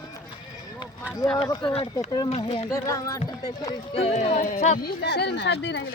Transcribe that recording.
देवा वाटते तळमळ.